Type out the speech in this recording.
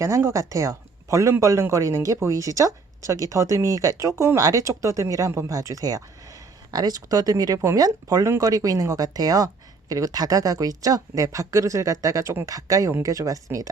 한 것 같아요. 벌름벌름거리는 게 보이시죠? 저기 더듬이가 조금 아래쪽 더듬이를 한번 봐주세요. 아래쪽 더듬이를 보면 벌름거리고 있는 것 같아요. 그리고 다가가고 있죠? 네, 밥그릇을 갖다가 조금 가까이 옮겨줘 봤습니다.